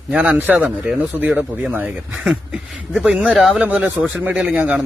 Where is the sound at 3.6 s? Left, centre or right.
Centre.